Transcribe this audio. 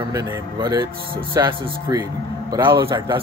Remember the name, but it's Assassin's Creed. But I was like, that's